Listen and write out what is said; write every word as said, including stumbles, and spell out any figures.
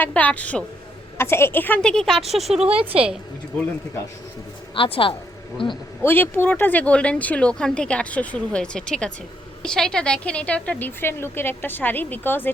থাকবে আটশো। আচ্ছা, এ- এখান থেকে কি আটশো শুরু হয়েছে? ওই যে গোল্ডেন থেকে আটশো শুরু। আচ্ছা, উম, ওই যে পুরোটা যে গোল্ডেন ছিল ওখান থেকে আটশো শুরু হয়েছে, ঠিক আছে। এই শাড়িটা দেখেন, এটা একটা ডিফারেন্ট লুকের একটা শাড়ি, because.